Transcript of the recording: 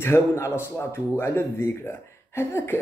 يتهاون على صلاته وعلى الذكر، هذاك.